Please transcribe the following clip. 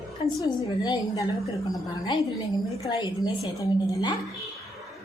Consistency பார்த்தீங்கன்னா இந்த அளவுக்கு இருக்கணும் பாருங்கள். இதில் நீங்கள் மில்கெலாம் எதுவுமே சேர்த்த வேண்டியதில்லை.